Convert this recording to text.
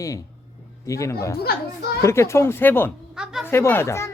이기는 거야. 누가 넣었어요? 그렇게 총 3번. 세 번 하자.